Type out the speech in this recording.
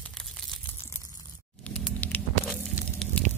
(no speech)